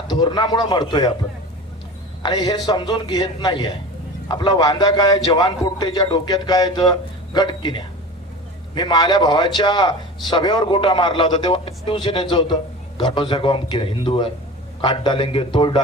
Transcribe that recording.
धोरणामुळे मरतोय आपण आणि हे समजून घेत नाही आहे. आपला वांदा काय? जवान पोट्टेच्या डोक्यात काय येतं? गटकिन्या. मी माझ्या भावाच्या सभेवर गोटा मारला होता तेव्हा शिवसेनेचं होतं, घरों से कौन हिंदू है, काट डालेंगे, तोड.